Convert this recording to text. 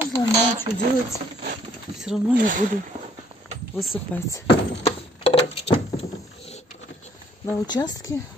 Но что делать? Всё равно я буду высыпать. На участке.